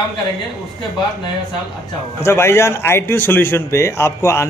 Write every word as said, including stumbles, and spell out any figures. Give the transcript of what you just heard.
काम करेंगे, उसके बाद नया साल अच्छा होगा। अच्छा भाईजान, I T solution पे आपको आने।